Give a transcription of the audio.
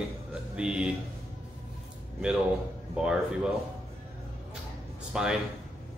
The middle bar, if you will, spine.